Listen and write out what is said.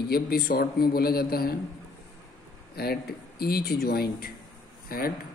ये भी शॉर्ट में बोला जाता है at each joint, at.